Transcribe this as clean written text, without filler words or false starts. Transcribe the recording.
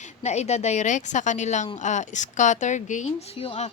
Na ida-direct sa kanilang scatter games yung.